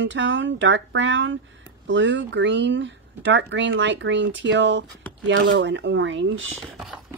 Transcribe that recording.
Tone, dark brown, blue, green, dark green, light green, teal, yellow, and orange.